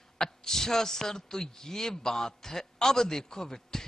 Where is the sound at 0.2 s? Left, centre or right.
Centre.